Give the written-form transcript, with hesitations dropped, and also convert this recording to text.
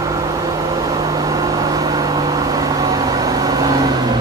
(no speech)